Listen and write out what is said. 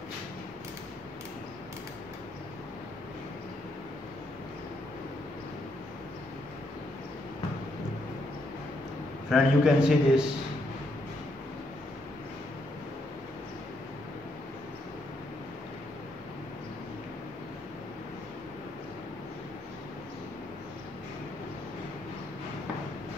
Friend, you can see this.